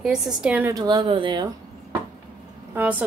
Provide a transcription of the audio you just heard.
Here's the Stannard logo there. Also,